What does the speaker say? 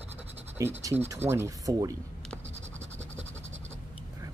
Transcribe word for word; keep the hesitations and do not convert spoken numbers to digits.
eighteen, twenty, forty.